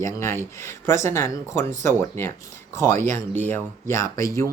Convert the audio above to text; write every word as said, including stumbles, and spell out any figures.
ยังไง เพราะฉะนั้นคนโสดเนี่ยขออย่างเดียวอย่าไปยุ่ง